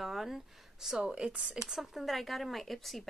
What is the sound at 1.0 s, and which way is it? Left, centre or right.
Speech, right.